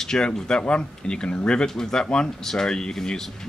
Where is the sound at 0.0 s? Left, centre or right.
Centre.